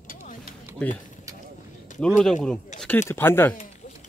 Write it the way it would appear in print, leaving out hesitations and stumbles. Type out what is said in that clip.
여기 놀로장 구름 스케이트 반달.